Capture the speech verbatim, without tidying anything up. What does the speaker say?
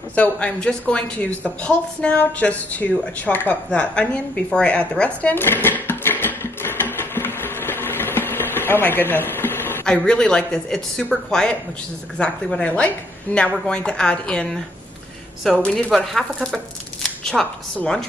So I'm just going to use the pulse now just to chop up that onion before I add the rest in. Oh my goodness. I really like this. It's super quiet, which is exactly what I like. Now we're going to add in, so we need about half a cup of chopped cilantro.